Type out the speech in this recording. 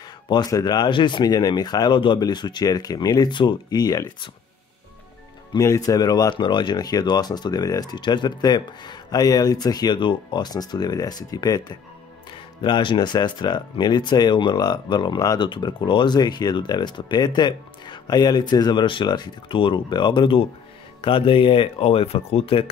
Posle Draže, Smiljana i Mihajlo dobili su ćerke Milicu i Jelicu. Milica je verovatno rođena 1894. a Jelica 1895. Dražina sestra Milica je umrla vrlo mlada od tuberkuloze 1905. a Jelica je završila arhitekturu u Beogradu, kada je ovaj fakultet